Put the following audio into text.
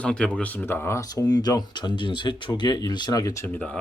상태 보겠습니다. 송정 전진 세초계 일신화 개체입니다.